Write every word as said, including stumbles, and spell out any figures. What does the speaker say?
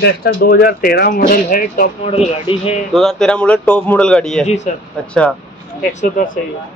Duster दो हज़ार तेरह मॉडल है, टॉप मॉडल गाड़ी है। दो हज़ार तेरह model, top model गाड़ी है। जी सर। अच्छा। एक सौ दस है ये।